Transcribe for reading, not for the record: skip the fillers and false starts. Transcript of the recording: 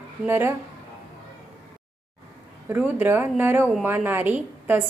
नर रुद्र नर उमा नारी.